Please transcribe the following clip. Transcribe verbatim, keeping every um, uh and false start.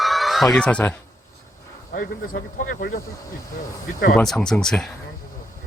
확인사살. 아니 근데 저기 턱에 걸렸을 수도 있어요. 밑에 후반 상승세.